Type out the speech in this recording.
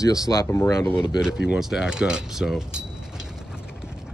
You'll slap him around a little bit if he wants to act up, so.